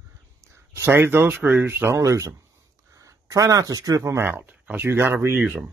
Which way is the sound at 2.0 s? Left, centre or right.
Right.